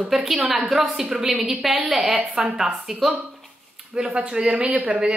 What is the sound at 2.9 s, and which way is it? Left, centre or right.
Speech, centre.